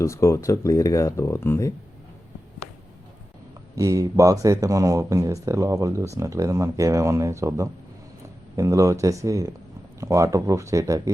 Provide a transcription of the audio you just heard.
చూసుకోవచ్చు, క్లియర్గా అర్థమవుతుంది. ఈ బాక్స్ అయితే మనం ఓపెన్ చేస్తే లోపల చూసినట్లయితే మనకి ఏమేమి ఉన్నాయో చూద్దాం. ఇందులో వచ్చేసి వాటర్ ప్రూఫ్ చేయటానికి.